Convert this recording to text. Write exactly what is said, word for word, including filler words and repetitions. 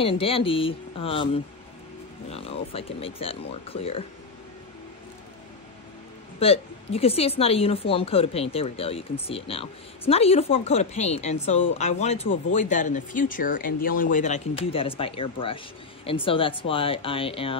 And dandy, um, I don't know if I can make that more clear. But you can see it's not a uniform coat of paint. There we go. You can see it now. It's not a uniform coat of paint. And so I wanted to avoid that in the future. And the only way that I can do that is by airbrush. And so that's why I am.